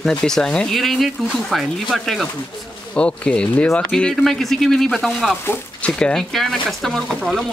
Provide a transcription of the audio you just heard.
कितने पीस आएंगे? ये रेंज है 225, लीवा tag approve. Okay, लेवा की रेट मैं किसी की भी नहीं बताऊंगा आपको। ठीक है। क्या है ना, कस्टमर को प्रॉब्लम।